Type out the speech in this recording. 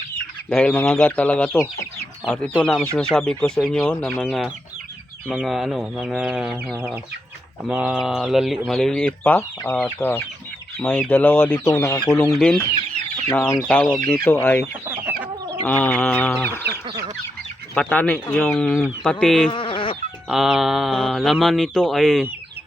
Dahil mangagat talaga to. At ito na ang sinasabi ko sa inyo na mga maliliit pa at may dalawa ditong nakakulong din na ang tawag dito ay patani, yung pati laman nito ay.